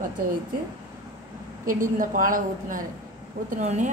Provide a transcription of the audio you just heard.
பற்ற வைத்து கிண்டியிருந்த பாலை ஊற்றினாரு. ஊற்றினோடனே.